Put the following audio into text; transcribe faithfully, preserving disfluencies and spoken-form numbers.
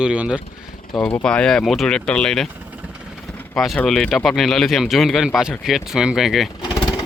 રહ્યું અંદર. તો પપ્પા આયા મોટું ટ્રેક્ટર લઈને, પાછળ ઓલી ટપકની લલીથી આમ જોઈન કરીને પાછળ ખેંચશું એમ કંઈ કે.